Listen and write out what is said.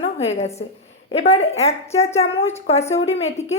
হয়ে গেছে। এবার 1 চা চামচ কসৌরি মেথিকে